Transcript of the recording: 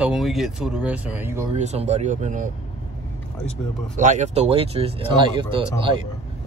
So when we get to the restaurant, you gonna real somebody up in the. How you spell buffet? Like if the waitress, like if the like.